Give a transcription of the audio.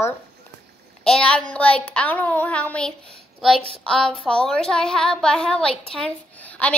And I'm like, I don't know how many like followers I have, but I have like 10.